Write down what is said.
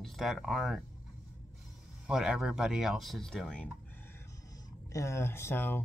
That aren't what everybody else is doing. So.